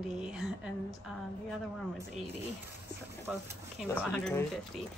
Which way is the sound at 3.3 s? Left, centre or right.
Centre.